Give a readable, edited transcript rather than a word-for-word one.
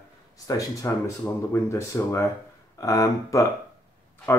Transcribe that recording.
station terminus along the windowsill there. But I